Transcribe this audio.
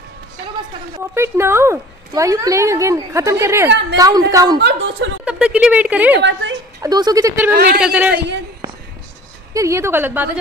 चलो बस खत्म। Stop it now, why you playing again? खत्म कर रहे हैं। काउंट काउंट, तब तक के लिए वेट करें। 200 के चक्कर में हम वेट करते रहे। यार ये तो गलत बात है।